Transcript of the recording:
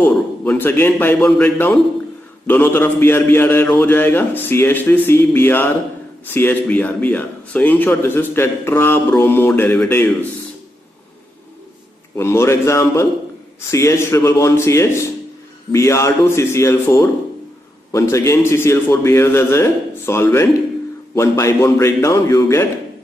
Once again pi bond breakdown, दोनों तरफ Br Br add हो जाएगा, CH3 C Br CH Br Br. So in short this is tetrabromo derivatives. One more example, CH triple bond CH Br2 CCl4. Once again CCl4 behaves as a solvent. One pi bond breakdown, you get